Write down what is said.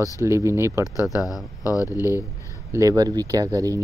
Costly भी नहीं पड़ता था और लेबर भी क्या करेंगे।